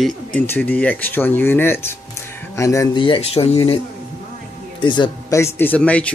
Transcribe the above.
Into the Extron unit, and then the Extron unit is a matrix.